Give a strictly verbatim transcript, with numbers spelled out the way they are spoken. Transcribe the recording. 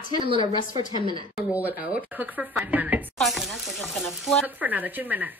And let it rest for ten minutes. Roll it out. Cook for five minutes. Five minutes, we're just gonna flip. Cook for another two minutes.